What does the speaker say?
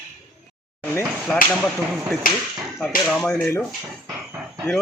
Plot number 253. నా పేరు రామాంజనేయులు. ఈరోజు.